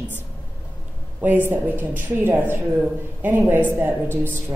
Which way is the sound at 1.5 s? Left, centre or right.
Right.